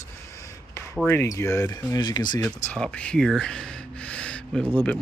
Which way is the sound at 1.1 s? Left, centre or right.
Left.